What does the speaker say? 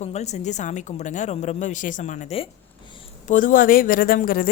பொங்கல் செஞ்சு சாமி கும்பிடுங்க. ரொம்ப ரொம்ப விசேஷமானது. பொதுவாகவே விரதம்ங்கிறது.